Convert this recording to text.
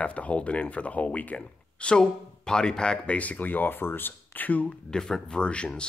Have to hold it in for the whole weekend. So PottyPac basically offers two different versions